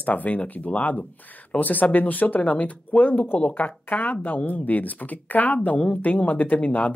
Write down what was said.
Está vendo aqui do lado, para você saber no seu treinamento quando colocar cada um deles, porque cada um tem uma determinada